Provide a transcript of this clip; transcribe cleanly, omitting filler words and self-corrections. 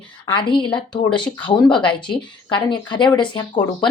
आधी हिला थोडीशी खाऊन बघायची, कारण एखाद्या वेळेस ह्या कडू पण.